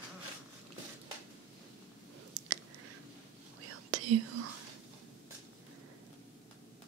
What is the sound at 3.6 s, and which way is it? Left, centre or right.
Whispering, right.